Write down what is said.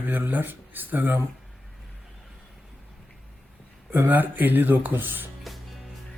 Instagram Ömer 59.